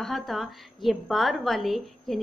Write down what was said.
था ये बार वाले यानी।